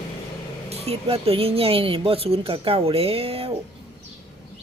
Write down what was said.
คิดว่าตัวใหญ่ๆนี่บ่ศูนย์กับเก้าแล้ว